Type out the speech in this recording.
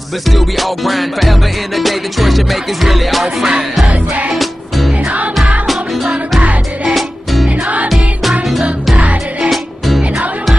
But still we all grind. Forever in a day, the choice you make is really all fine. And all my homies gonna ride today. And all these mommies look fly today. And all we